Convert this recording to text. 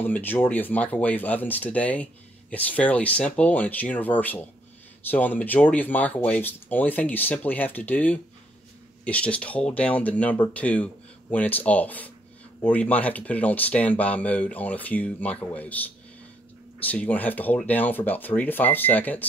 The majority of microwave ovens today, it's fairly simple and it's universal. So on the majority of microwaves, the only thing you simply have to do is just hold down the number 2 when it's off. Or you might have to put it on standby mode on a few microwaves. So you're going to have to hold it down for about 3 to 5 seconds.